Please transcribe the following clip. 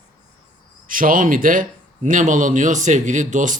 Xiaomi'de nemalanıyor sevgili dostlar.